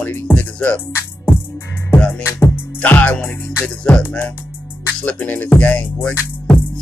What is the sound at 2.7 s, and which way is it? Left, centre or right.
Music, left.